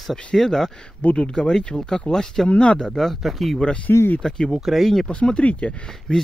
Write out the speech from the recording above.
Все, да, будут говорить, как властям надо, да, такие в России, так и в Украине. Посмотрите, везде.